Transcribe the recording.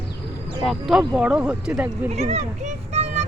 কত বড় হচ্ছে দেখ বিল্ডিংটা।